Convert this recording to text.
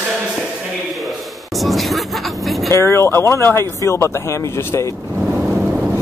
This was gonna happen. Ariel, I want to know how you feel about the ham you just ate.